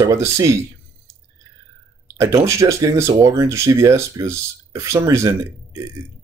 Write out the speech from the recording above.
Talk about the C. I don't suggest getting this at Walgreens or CVS because for some reason,